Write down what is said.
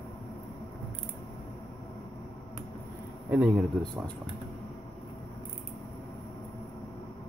And then you're going to do this last one.